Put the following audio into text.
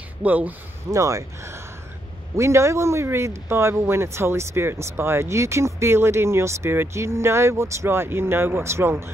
Well, no. We know when we read the Bible when it's Holy Spirit inspired. You can feel it in your spirit. You know what's right. You know what's wrong.